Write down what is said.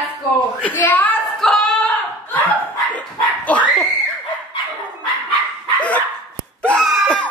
¡Asco! ¡Qué asco!